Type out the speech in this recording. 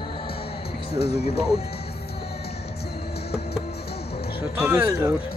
Ist also gebaut. Das ist ein tolles Boot.